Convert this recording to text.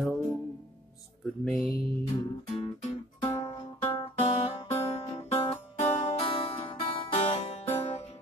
Knows but me.